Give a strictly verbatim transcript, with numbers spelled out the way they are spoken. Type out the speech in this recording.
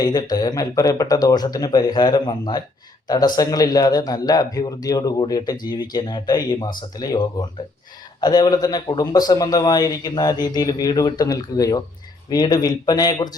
ചെയ്തിട്ട് മേൽപ്പറയപ്പെട്ട ദോഷത്തിന് പരിഹാരം വന്നാൽ തടസ്സങ്ങളില്ലാതെ നല്ല അഭിവൃദ്ധിയോട് കൂടിയിട്ട് ജീവിക്കാനായിട്ട് ഈ മാസത്തിലെ യോഗമുണ്ട്. അതേപോലെ തന്നെ കുടുംബ സംബന്ധമായിരിക്കുന്ന രീതിയിൽ വീട് വിട്ട് നിൽക്കുകയോ വീട് വിൽപ്പനയെക്കുറിച്ച്.